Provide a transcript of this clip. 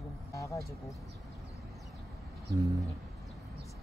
나가지고.